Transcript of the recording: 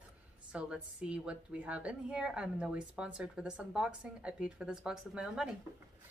So let's see what we have in here. I'm in no way sponsored for this unboxing. I paid for this box with my own money.